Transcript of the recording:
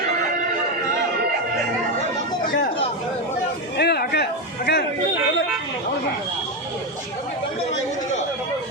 அக்கா, அக்கா, அக்கா.